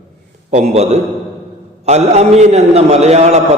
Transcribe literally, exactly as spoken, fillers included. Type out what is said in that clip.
ഒമ്പത്, അൽ അമീൻ എന്ന മലയാള.